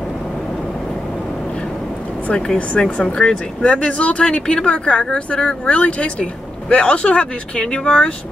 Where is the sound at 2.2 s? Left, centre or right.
Left.